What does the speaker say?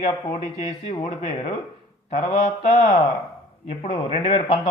పోటీ చేసి ఓడిపోయారు. తర్వాత ఇప్పుడు 2019.